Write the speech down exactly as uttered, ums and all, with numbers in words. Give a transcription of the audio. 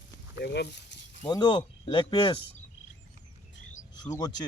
বন্ধু, leg piece শুরু করছি।